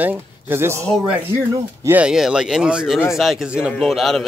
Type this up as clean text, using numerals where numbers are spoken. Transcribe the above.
Because this hole right here, no? Yeah, like any side, because it's gonna blow it out of